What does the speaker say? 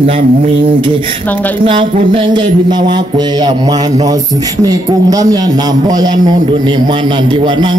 Mwingĩ. Na Ngai nakũnenge vinya wa kũea mwana ũsu. Nĩkũngamya na mboya nũndũ nĩ mwana ndiwa na